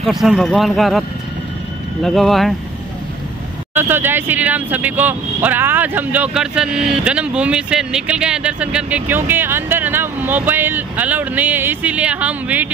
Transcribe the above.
कृष्ण भगवान का रथ लगा हुआ है। दोस्तों जय श्री राम सभी को। और आज हम जो कृष्ण जन्मभूमि से निकल गए हैं दर्शन करके, क्योंकि अंदर है ना मोबाइल अलाउड नहीं है, इसीलिए हम वीडियो।